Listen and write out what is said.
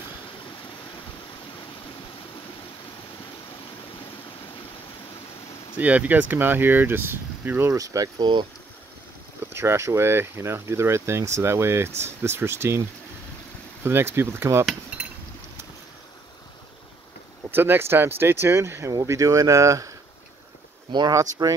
So yeah, if you guys come out here, just be real respectful, put the trash away, you know, do the right thing so that way it's this pristine for the next people to come up. Well, till next time, stay tuned, and we'll be doing more hot springs.